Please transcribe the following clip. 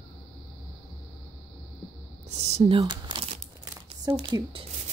Snow. So cute.